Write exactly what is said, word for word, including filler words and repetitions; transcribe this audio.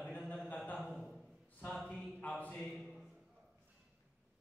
अभिनंदन करता हूं। साथ ही आपसे।